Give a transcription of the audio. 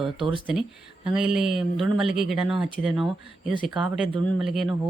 ತೋರಿಸ್ತೀನಿ. ಹಂಗೆ ಇಲ್ಲಿ ದುಂಡು ಮಲ್ಲಿಗೆ ಗಿಡನೂ ಹಚ್ಚಿದ್ದೇವೆ ನಾವು. ಇದು ಸಿಕ್ಕಾಪಟ್ಟೆ ದುಂಡು ಮಲ್ಲಿಗೆನೂ ಹೂ.